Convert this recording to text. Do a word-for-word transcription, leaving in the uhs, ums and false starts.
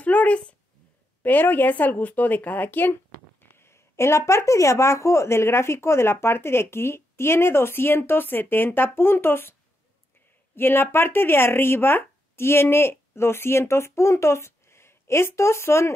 Flores, pero ya es al gusto de cada quien. En la parte de abajo del gráfico de la parte de aquí tiene doscientos setenta puntos y en la parte de arriba tiene doscientos puntos. Estos son